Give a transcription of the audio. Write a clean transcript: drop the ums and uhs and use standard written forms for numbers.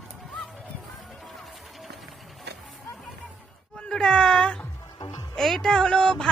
বন্ধুরা, এইটা হলো।